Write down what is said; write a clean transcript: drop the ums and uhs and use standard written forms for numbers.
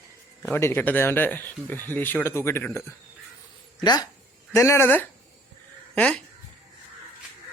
അവിടെ ഇരിക്കട്ടെ. അവന്റെ ലീഷ് ഇവിടെ തൂക്കിയിട്ടിട്ടുണ്ട്. ഇതാ ഇതന്നെയാണത്. ഏ?